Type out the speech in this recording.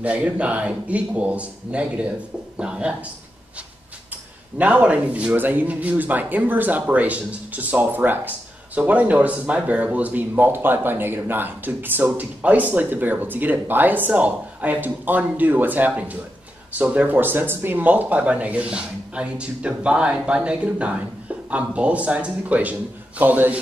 Negative 9 equals negative 9x. Now what I need to do is I need to use my inverse operations to solve for x. So what I notice is my variable is being multiplied by negative 9. So to isolate the variable, to get it by itself, I have to undo what's happening to it. So therefore, since it's being multiplied by negative 9, I need to divide by negative 9 on both sides of the equation, called